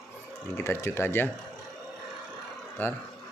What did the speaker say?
Ini kita cut aja. Ntar.